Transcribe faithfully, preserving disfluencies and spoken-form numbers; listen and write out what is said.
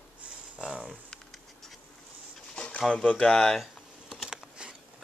Um, comic book guy.